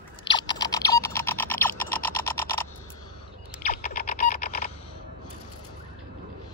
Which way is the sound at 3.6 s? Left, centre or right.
Left.